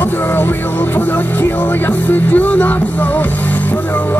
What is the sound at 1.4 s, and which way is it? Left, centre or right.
Music, left.